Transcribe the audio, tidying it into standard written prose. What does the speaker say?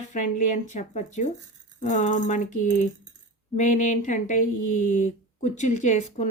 Friendly అని చెప్పచ్చు. మనకి మెయిన్ ఏంటంటే ఈ కుచ్చులు చేసుకున్న.